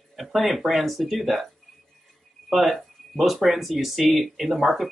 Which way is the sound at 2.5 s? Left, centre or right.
Centre.